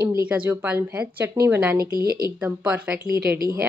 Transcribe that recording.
इमली का जो पल्प है चटनी बनाने के लिए एकदम परफेक्टली रेडी है।